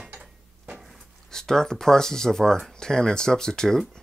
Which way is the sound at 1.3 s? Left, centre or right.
Centre.